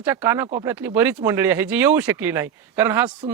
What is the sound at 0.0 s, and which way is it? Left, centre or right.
Speech, centre.